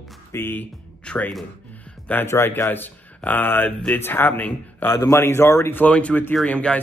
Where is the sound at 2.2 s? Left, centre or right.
Left.